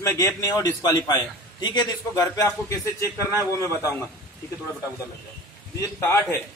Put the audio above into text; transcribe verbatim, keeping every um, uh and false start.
Gap नहीं हो, disqualify है, ठीक है। तो इसको घर पे आपको कैसे चेक करना है वो मैं बताऊंगा, ठीक है। थोड़ा बेटा उधर लग जाओ। तो ये टाट है।